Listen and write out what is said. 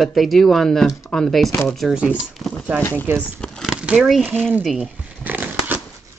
But they do on the baseball jerseys, which I think is very handy.